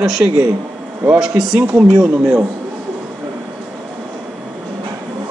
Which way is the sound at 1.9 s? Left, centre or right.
Centre.